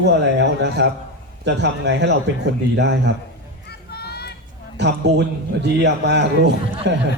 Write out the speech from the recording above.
วแล้วนะครับ จะทำไงให้เราเป็นคนดีได้ครับ ทำบุญดีมากลูก